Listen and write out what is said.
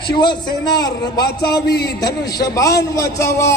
शिवसेना वाचावी, धनुष्यबाण वाचावा.